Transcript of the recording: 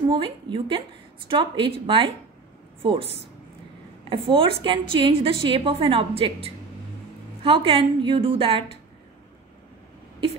Moving, you can stop it by force. A force can change the shape of an object. How can you do that? If